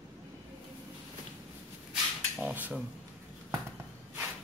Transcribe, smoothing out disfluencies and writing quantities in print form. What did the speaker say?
Awesome.